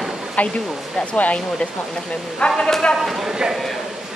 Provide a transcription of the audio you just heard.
I do. That's why I know there's not enough memory.